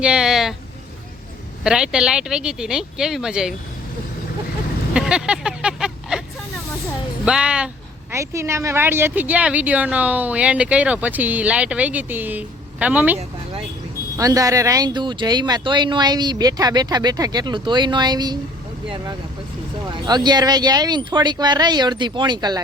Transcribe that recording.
જે રાતે લાઈટ વહી ગઈ હતી નહીં, કેવી મજા આવી બા? અહીંથી ને અમે વાડીએથી ગયા, વિડીયોનો એન્ડ કર્યો, પછી લાઈટ વહી ગઈ હતી. હા મમ્મી, અંધારે રાંધું જઈમાં તોય નો આવી, બેઠા બેઠા બેઠા કેટલું તોય નો આવી. 11 વાગ્યા પછી 11 વાગે આવી ને થોડીક વાર રહી, અડધી પોણી કલાક.